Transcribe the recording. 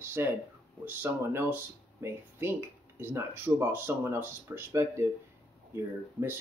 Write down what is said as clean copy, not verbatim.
Said, what someone else may think is not true about someone else's perspective, you're missing.